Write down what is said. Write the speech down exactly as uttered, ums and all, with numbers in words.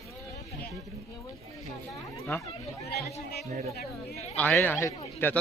हा आहे आहे त्याचा.